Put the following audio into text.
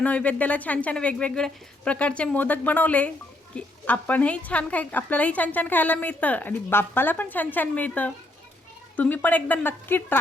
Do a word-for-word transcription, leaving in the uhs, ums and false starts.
नैवेद्याला छान छान वेगवेगळे प्रकारचे मोदक बनवले की आपणही छान खाय आपल्यालाही छान छान खायला मिळतं आणि बाप्पाला पण छान छान मिळतं. तुम्ही पण एकदा नक्की ट्राय.